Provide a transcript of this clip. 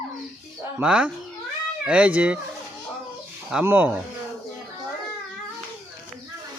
মা, এই যে আম্মু।